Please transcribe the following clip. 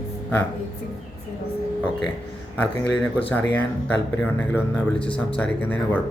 ആ. 8607. ഓക്കെ. ആർക്കെങ്കിലും ഇതിനെക്കുറിച്ച് അറിയാൻ താല്പര്യമുണ്ടെങ്കിൽ ഒന്ന് വിളിച്ച് സംസാരിക്കുന്നതിന് കുഴപ്പം.